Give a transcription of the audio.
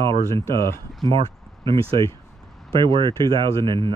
In March, let me see, February 2000 and